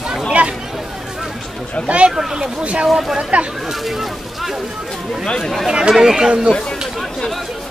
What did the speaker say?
Mirá. Cae porque le puse agua por acá. Ahí lo voy a buscar al loco.